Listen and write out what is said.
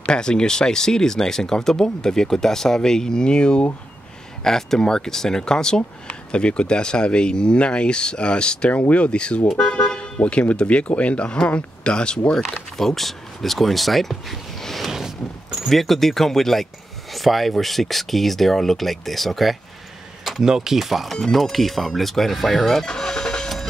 Passenger side seat is nice and comfortable. The vehicle does have a new aftermarket center console. The vehicle does have a nice steering wheel. This is what came with the vehicle, and the honk does work, folks. Let's go inside. Vehicle did come with like 5 or 6 keys. They all look like this, okay? No key fob, no key fob. Let's go ahead and fire her up.